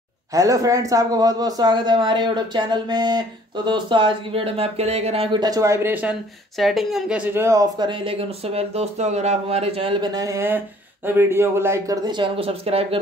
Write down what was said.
Hello friends, आपका बहुत बहुत स्वागत है हमारे यूट्यूब चैनल में। तो दोस्तों आज की वीडियो में आपके लेकर आए touch vibration setting हम कैसे जो है ऑफ करें। लेकिन उससे पहले दोस्तों अगर आप हमारे चैनल पर नए हैं तो वीडियो को लाइक कर दें, चैनल को सब्सक्राइब कर।